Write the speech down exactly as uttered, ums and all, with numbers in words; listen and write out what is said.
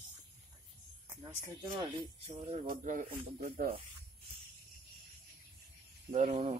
গাছ খাইতে না শহরের ভদ্র ভদ্রতা। দারুণ।